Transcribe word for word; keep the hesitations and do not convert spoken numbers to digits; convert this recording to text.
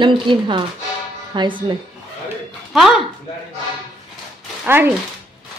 नमकीन, हाँ हाँ इसमें, हाँ आ रही।